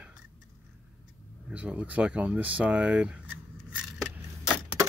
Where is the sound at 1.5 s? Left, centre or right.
Centre.